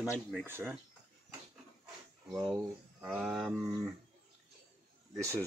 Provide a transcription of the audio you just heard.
Cement mixer. Well, this is